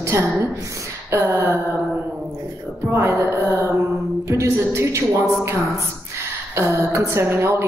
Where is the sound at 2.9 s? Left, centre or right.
Right.